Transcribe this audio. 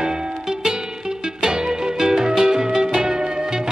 (no speech)